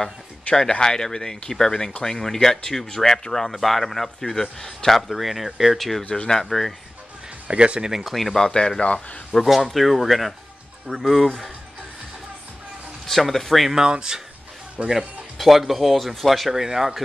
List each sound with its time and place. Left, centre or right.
0.7 s speech: centre
6.0 s speech: left
7.4 s speech: right
7.8 s speech: centre
8.5 s speech: centre
8.8 s speech: left
9.4 s speech: centre
13.0 s speech: centre
13.7 s speech: centre
14.8 s speech: right
15.3 s speech: centre